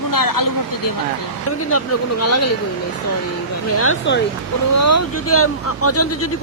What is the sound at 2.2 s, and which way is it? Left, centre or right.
Speech, left.